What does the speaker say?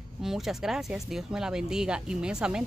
Muchas gracias, Dios me la bendiga inmensamente.